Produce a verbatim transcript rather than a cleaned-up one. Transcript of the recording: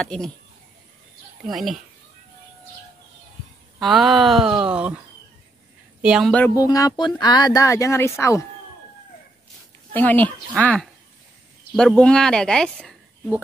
Ini. Tengok ini. Oh. Yang berbunga pun ada, jangan risau. Tengok ini. Ah. Berbunga dia guys.